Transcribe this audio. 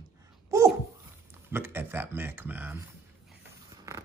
Woo! Look at that mech, man.